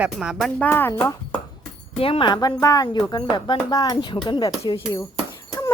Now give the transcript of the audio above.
แบบหมาบ้านๆเนาะ เลี้ยงหมาบ้านๆอยู่กันแบบบ้านๆอยู่กันแบบชิวๆ